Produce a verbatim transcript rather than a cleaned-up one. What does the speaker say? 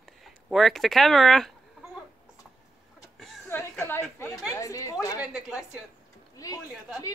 Work the camera. See on ikka live. Me oleme endiselt koolivende klassi kooliõde.